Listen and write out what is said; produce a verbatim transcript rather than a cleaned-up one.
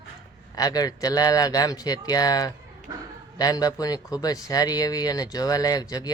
આગળ ચલાલા ગામ છે, ત્યાં દાન બાપુની ખૂબ જ સારી એવી અને જોવાલાયક જગ્યા.